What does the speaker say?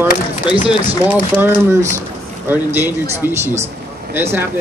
Like I said, small farmers are an endangered species. And it's happening.